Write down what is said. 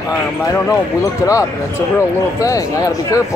Arm. I don't know. We looked it up, and it's a real little thing. I got to be careful.